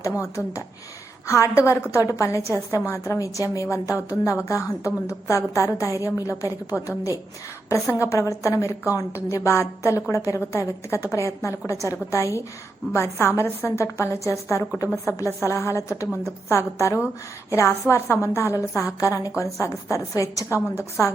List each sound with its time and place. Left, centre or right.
0.2 s a woman's voice: left